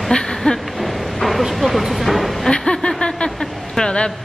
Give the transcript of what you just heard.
먹고 싶어, 고추장. 그래, 내가.